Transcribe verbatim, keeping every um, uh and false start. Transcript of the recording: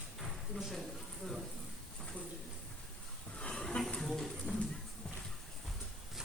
Тимошенко. За. Погоджено.